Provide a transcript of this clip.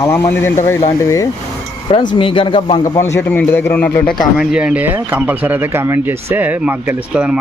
మంది తింటారు ఇలాంటివి. ఫ్రెండ్స్, మీకు కనుక బంక పండ్ల చెట్టు మీ ఇంటి దగ్గర ఉన్నట్లుంటే కామెంట్ చేయండి. కంపల్సరీ అయితే కామెంట్ చేస్తే మాకు తెలుస్తుంది అనమాట.